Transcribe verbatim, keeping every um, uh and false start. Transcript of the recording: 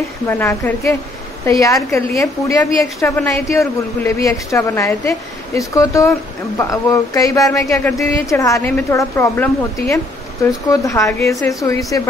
बना करके तैयार कर लिए। पूड़ियाँ भी एक्स्ट्रा बनाई थी और गुलगुले भी एक्स्ट्रा बनाए थे। इसको तो वो कई बार मैं क्या करती हूँ, ये चढ़ाने में थोड़ा प्रॉब्लम होती है तो इसको धागे से, सुई से।